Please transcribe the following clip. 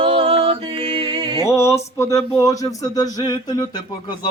Господи. Господи Боже, Вседержителю, Ти показав.